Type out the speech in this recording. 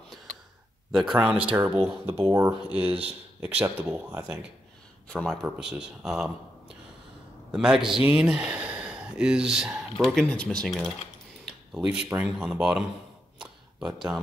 The crown is terrible. The bore is acceptable, I think, for my purposes. The magazine is broken. It's missing a leaf spring on the bottom. But